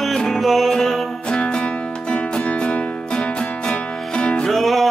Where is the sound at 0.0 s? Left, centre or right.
Centre.